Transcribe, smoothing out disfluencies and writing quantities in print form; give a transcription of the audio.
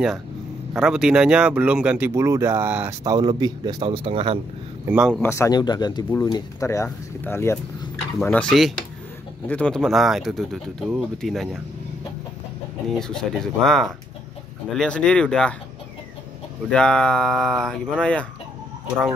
Karena betinanya belum ganti bulu, udah setahun lebih, udah setahun setengahan. Memang masanya udah ganti bulu nih. Bentar ya, kita lihat gimana sih. Nanti teman-teman, nah itu tuh betinanya. Ini susah di zoom. Nah, Anda lihat sendiri udah gimana ya? Kurang.